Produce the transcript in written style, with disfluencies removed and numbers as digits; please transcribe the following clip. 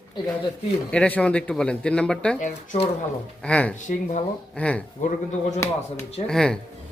এটা হচ্ছে 3। এটা সম্বন্ধে একটু বলেন, 3 নাম্বারটা। এর চোর ভালো, হ্যাঁ। শিং ভালো, হ্যাঁ। গরু কিন্তু ওজনও আছে, বুঝছেন? হ্যাঁ।